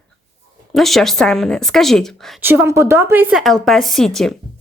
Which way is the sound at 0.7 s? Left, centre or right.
Centre.